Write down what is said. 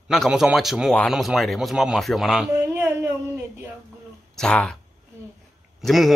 Na nka mo nso mo akye mo wɔ ha na mo nso mo ayɛ dɛ mo nso mo abɔ afei ɔmo anaa? Manya ne ɔmo na di agorɔ. Saa. Nti mo hu.